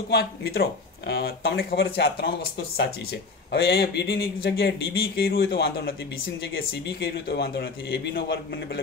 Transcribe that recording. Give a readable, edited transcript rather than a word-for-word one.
ટૂંકમાં મિત્રો, તમને ખબર છે, આ ત્રણ વસ્તુ સાચી છે. હવે અહીંયા બીડીની જગ્યાએ ડીબી કર્યું હોય તો વાંધો નથી, બીસીની જગ્યાએ સીબી કર્યું તો વાંધો નથી, એબીનો વર્ગ મને બદલે.